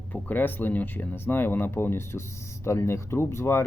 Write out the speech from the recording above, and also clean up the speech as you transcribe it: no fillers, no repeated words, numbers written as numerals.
По кресленню, чи я не знаю, вона повністю з стальних труб зварена.